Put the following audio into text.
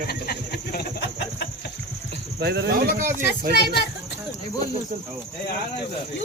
Subscriber.